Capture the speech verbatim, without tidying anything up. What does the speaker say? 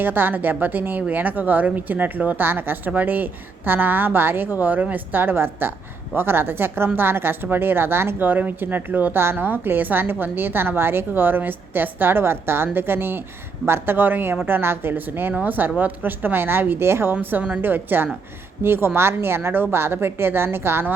తాను దెబ్బతిని వీణకు గౌరవం ఇచ్చినట్లు తాను కష్టపడి తన భార్యకు గౌరవం ఇస్తాడు భర్త. ఒక రథచక్రం తాను కష్టపడి రథానికి గౌరవం ఇచ్చినట్లు తాను క్లేశాన్ని పొంది తన భార్యకు గౌరవం తెస్తాడు భర్త. అందుకని భర్త గౌరవం ఏమిటో నాకు తెలుసు. నేను సర్వోత్కృష్టమైన విదేహ వంశం నుండి వచ్చాను. నీ కుమారుని ఎన్నడూ బాధ పెట్టేదాన్ని కాను.